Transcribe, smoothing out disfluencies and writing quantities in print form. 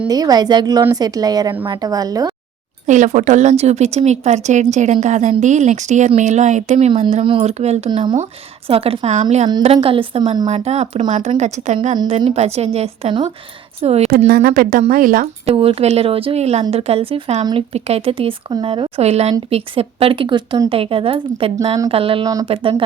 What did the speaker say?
వైజాగ్లోనే settle అయ్యారనమాట వాళ్ళు. ఇలా ఫోటోల్లో చూపించి మీకు పరిచయం చేయడం కాదండి. నెక్స్ట్ ఇయర్ మేలో అయితే మేమందరం ఊరికి వెళ్తున్నాము. సో అక్కడ ఫ్యామిలీ అందరం కలుస్తాం అనమాట. అప్పుడు మాత్రం ఖచ్చితంగా అందరినీ పరిచయం చేస్తాను. సో పెద్దనాన్న పెద్దమ్మ ఇలా ఊరికి వెళ్ళే రోజు ఇలా అందరూ కలిసి ఫ్యామిలీ పిక్ అయితే తీసుకున్నారు. సో ఇలాంటి పిక్స్ ఎప్పటికీ గుర్తుంటాయి కదా, పెద్దనాన్న కళ్ళల్లోనూ పెద్దమ్మ.